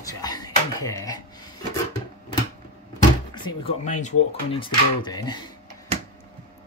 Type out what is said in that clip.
In here, I think we've got mains water coming into the building.